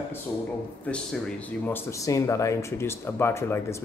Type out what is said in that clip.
Episode of this series, you must have seen that I introduced a battery like this.